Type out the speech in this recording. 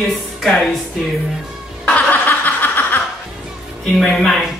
Sky is there, man. In my mind.